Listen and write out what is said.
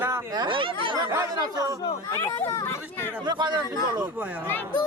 তোমরা কয়জন আছো? তোমরা কয়জন আছো বলো?